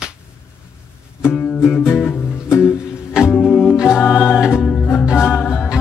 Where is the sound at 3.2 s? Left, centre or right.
Centre.